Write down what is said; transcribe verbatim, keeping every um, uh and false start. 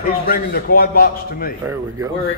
He's bringing the quad box to me. There we go. Where